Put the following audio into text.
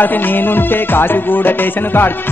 నేనుంటే కాచిగూడ స్టేషన్ కాడ.